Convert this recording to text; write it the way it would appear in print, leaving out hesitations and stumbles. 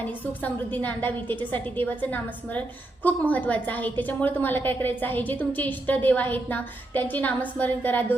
आणि सुख समृद्धी नांदावी त्याच्यासाठी देवाचं नामस्मरण खूप महत्त्वाचं आहे. त्याच्यामुळे तुम्हाला काय करायचं आहे, जे तुमचे इष्टदेव आहेत ना त्यांचे नामस्मरण करा.